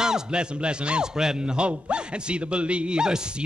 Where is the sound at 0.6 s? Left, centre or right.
Right.